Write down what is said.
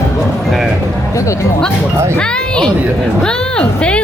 네. 여기 어디 먹어? Hi. Wow, very.